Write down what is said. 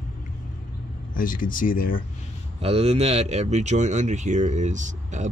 As you can see there. Other than that, every joint under here is